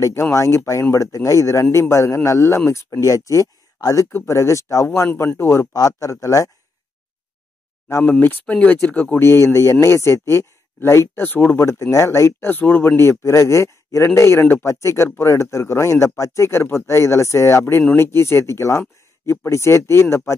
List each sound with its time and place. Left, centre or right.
0.0 s speech: left
4.8 s speech: left
5.7 s speech: left
8.0 s speech: left
9.2 s speech: left
11.6 s speech: left
12.4 s speech: left